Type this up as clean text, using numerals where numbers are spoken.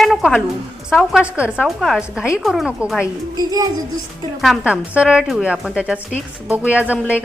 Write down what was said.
नको हलू, सावकाश कर, सावकाश, घाई करू नको, घाई. दुसरं. थांब थांब, सरळ ठेवूया आपण त्याच्यात स्टिक्स. बघूया जमलंय.